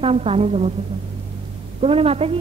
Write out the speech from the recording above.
काम का नाही जमत होतं? तो म्हणे, माताजी.